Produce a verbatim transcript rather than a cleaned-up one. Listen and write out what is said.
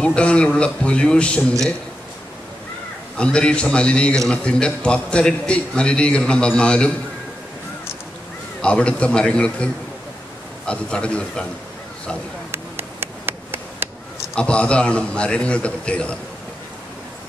ഭൂട്ടാനിലുള്ള പൊല്യൂഷന്റെ, അന്തരീക്ഷ മലിനീകരണത്തിന്റെ പത്തരട്ടി മലിനീകരണം വന്നാലും അവിടുത്തെ മരങ്ങൾക്ക് അത് തടഞ്ഞു നിർത്താൻ സാധിക്കും. അപ്പോൾ അതാണ് മരങ്ങളുടെ പ്രത്യേകത.